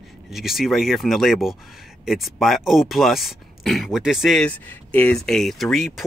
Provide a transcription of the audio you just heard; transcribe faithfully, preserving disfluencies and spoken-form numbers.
As you can see right here from the label, it's by Oplus. What this is, is a three.